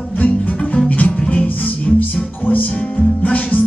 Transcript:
И депрессии все коси наши.